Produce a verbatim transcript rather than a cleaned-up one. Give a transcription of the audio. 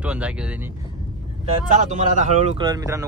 होऊन दाखवलं त्यांनी. तर चला, तुम्हाला आता हळूहळू कळेल मित्रांनो.